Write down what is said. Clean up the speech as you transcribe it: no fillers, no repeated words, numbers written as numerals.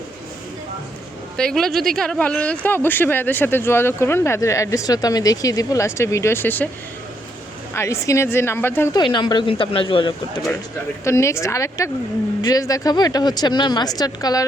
তো এগুলো যদি কারো ভালো লাগে তো অবশ্যই ভাইয়াদের সাথে যোগাযোগ করবেন। ভাইয়াদের অ্যাড্রেসটা তো আমি দেখিয়ে দিব লাস্টে ভিডিও শেষে, আর স্ক্রিনে যে নাম্বার থাকতো ওই নাম্বারেও কিন্তু আপনারা যোগাযোগ করতে পারেন। তো নেক্সট আরেকটা ড্রেস দেখাবো, এটা হচ্ছে আপনার মাস্টার্ড কালার।